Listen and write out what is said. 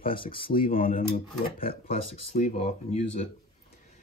Plastic sleeve on it. I'm going to pull that plastic sleeve off and use it.